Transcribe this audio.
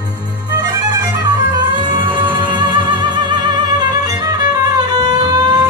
(no speech)